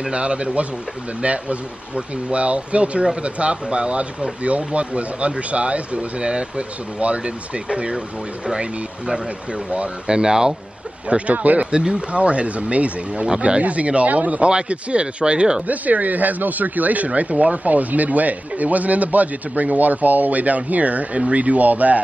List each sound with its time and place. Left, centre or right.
0.1 s speech: right
11.1 s speech: right
11.3 s speech: right
11.7 s speech: right
13.6 s speech: right
15.6 s speech: right